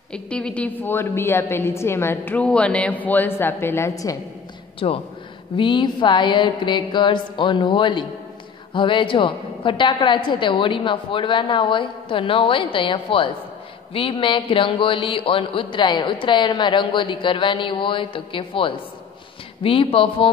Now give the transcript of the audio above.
Activity 4B આપેલી છે, એમાં ટ્રુ અને ફોલ્સ આપેલા છે. જો, "We fire crackers on Holi." હવે જો ફટાકડા છે તે હોળીમાં ફોડવાના હોય તો ન હોય, તો અહીંયા false. We make rangoli on Uttarayan. ઉત્તરાયણમાં રંગોલી કરવાની હોય તો કે false. We perform.